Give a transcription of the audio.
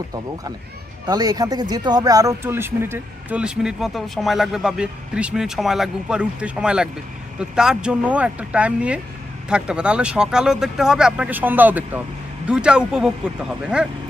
করতে হবে ওখানে। তাহলে এখান থেকে যেতে হবে আরও 40 মিনিটে, 40 মিনিট মতো সময় লাগবে বা 30 মিনিট সময় লাগবে, উপরে উঠতে সময় লাগবে। তো তার জন্য একটা টাইম নিয়ে থাকতে হবে। তাহলে সকালেও দেখতে হবে আপনাকে, সন্ধ্যাও দেখতে হবে, দুইটা উপভোগ করতে হবে। হ্যাঁ।